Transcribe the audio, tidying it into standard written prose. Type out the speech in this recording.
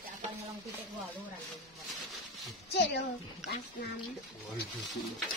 Cek lho, pas 6.